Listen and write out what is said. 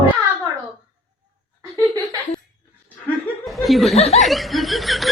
হা করো।